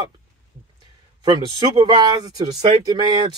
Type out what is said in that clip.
From the supervisor to the safety man.